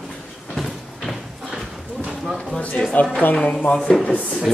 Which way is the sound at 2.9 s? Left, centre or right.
Left.